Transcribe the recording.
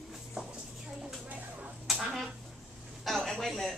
Tell you right now. Uh-huh. Oh, and wait a minute.